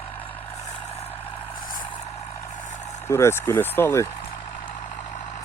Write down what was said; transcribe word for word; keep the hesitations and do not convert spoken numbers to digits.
Турецьку не стали.